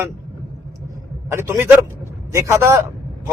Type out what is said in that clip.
आणि तुम्ही जर एखादा